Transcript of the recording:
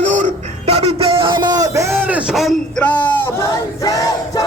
দাবিতে আমাদের সংগ্রাম।